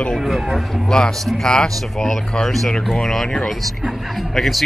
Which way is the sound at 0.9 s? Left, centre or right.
Centre.